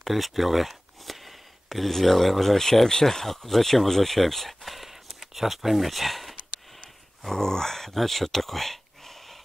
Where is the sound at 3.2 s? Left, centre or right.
Centre.